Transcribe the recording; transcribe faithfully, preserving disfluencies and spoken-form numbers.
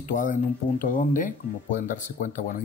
Situada en un punto donde, como pueden darse cuenta, bueno,